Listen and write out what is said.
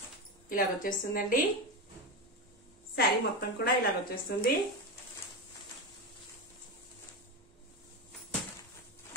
ఇలాగ వచ్చేస్తుందండి. శారీ మొత్తం కూడా ఇలాగ వచ్చేస్తుంది.